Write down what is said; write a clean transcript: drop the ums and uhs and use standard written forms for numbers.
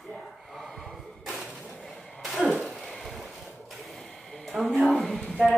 Ooh. Oh no, you better.